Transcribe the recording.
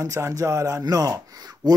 And Jordan. No.